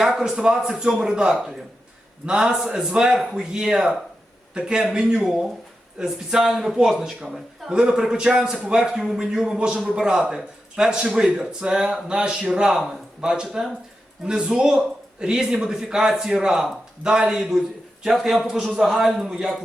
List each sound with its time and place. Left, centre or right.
0.0 s a man's voice: centre